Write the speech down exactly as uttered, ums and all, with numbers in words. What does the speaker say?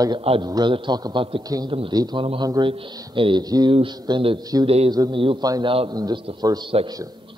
I'd rather talk about the kingdom than eat when I'm hungry. And if you spend a few days with me, you'll find out in just the first section.